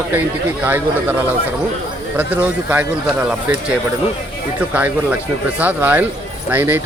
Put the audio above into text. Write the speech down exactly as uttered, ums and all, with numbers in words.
ఒక్క ఇంటికి కాయగూరల ధరలు అవసరము. ప్రతిరోజు కాయగూరల ధరలు అప్డేట్ చేయబడును. ఇట్లు కాయగూర లక్ష్మీప్రసాద్, royal nine eight.